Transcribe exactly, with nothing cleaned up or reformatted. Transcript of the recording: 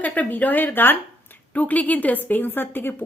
একটা বিরহের গান। টুকলি কিন্তু স্পেন্সার থেকে।